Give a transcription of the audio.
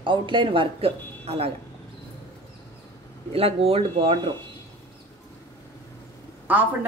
Outline work అలాగా, ఇలా gold border, half and.